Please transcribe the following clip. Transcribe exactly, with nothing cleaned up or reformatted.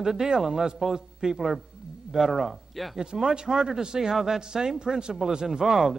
A deal unless both people are better off. Yeah. It's much harder to see how that same principle is involved.